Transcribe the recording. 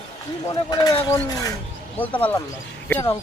কি মনে করে এখন বলতে পারলাম না। এটা রং।